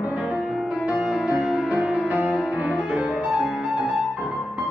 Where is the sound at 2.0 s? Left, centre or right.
Centre.